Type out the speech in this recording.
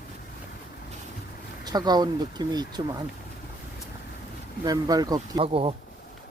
차가운 느낌이 있지만 맨발 걷기 하고.